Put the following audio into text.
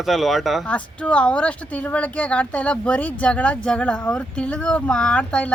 ಅಲ್ವಾ ಆಟ? ಅಷ್ಟು ಅವರಷ್ಟು ತಿಳುವಳಿಕೆಯಾಗಿ ಆಡ್ತಾ ಇಲ್ಲ, ಬರೀ ಜಗಳ ಜಗಳ. ಅವ್ರು ತಿಳಿದು ಮಾಡ್ತಾ ಇಲ್ಲ.